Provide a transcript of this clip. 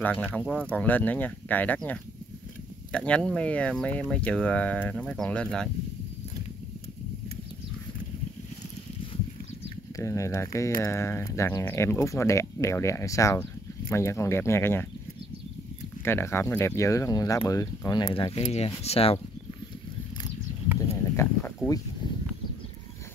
Lần là không có còn lên nữa nha, cài đất nha. Cắt nhánh mới chừa nó mới còn lên lại. Cái này là cái đàn em út nó đẹp, đèo đẹp sao mà vẫn còn đẹp nha cả nhà. Cái đợt khẩm nó đẹp dữ lắm, lá bự. Còn này là cái sau, cái này là cắt phát cuối.